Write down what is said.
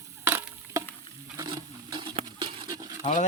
அவ்வளோதான்.